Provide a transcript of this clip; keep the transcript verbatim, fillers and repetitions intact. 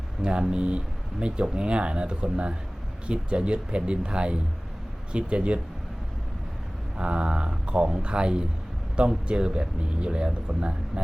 งานนี้ไม่จบง่ายๆนะทุกคนนะ คิดจะยึดแผ่นดินไทย คิดจะยึด อาของไทยต้องเจอแบบนี้อยู่แล้วทุกคนนะ